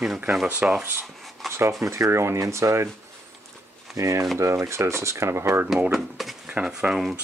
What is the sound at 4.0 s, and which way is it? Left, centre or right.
Speech, right.